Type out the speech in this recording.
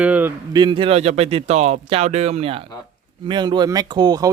คือดินที่เราจะไปติดต่อเจ้าเดิมเนี่ย ครับ เนื่องด้วยแมคโครเขา